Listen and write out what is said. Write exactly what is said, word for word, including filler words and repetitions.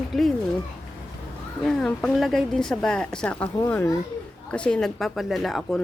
Clean. Yan, panglagay din sa ba, sa kahon. Kasi nagpapadala ako.